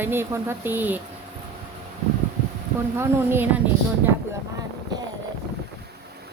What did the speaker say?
นี่คนเขาตีอีก คนเขานู่นนี่นั่นอีกโดนยาเบื่อมานี่แย่เลย